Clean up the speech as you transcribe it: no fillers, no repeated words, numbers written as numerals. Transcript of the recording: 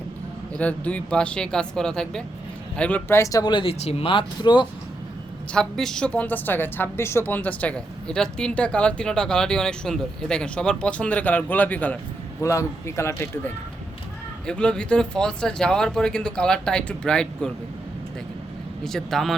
এটা দুই পাশে কাজ করা থাকবে। আর এগুলোর প্রাইসটা বলে দিচ্ছি মাত্র 2650 টাকায়, 2650 টাকায়। এটা তিনটা কালার, তিনটা কালারই অনেক সুন্দর। এ দেখেন সবার পছন্দের কালার গোলাপি কালার, গোলাপি কালারটা একটু দেখেন। এগুলোর ভিতরে ফলসটা যাওয়ার পরে কিন্তু কালারটা একটু ব্রাইট করবে। দেখেন নিচের দামান।